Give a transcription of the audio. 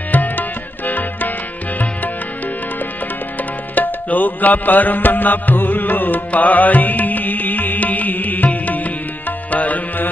लोगा परम न भूलो पाई। परम।